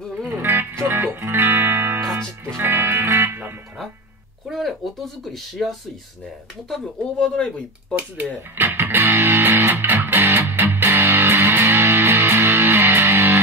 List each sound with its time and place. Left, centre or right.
0.3 s music: right
2.0 s music: right
2.6 s music: right
4.5 s a sound: centre
6.7 s speech: centre
8.7 s music: right